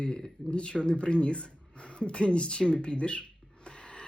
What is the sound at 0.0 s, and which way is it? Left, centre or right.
Speech, left.